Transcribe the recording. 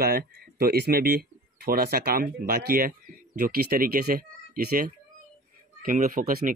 है। तो इसमें भी थोड़ा सा काम बाकी है, जो किस तरीके से इसे कैमरे फोकस नहीं।